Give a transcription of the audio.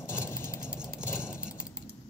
(no speech)